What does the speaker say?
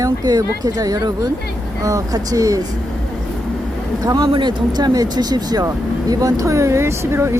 자연교회 목회자 여러분, 같이 광화문에 동참해 주십시오. 이번 토요일 11월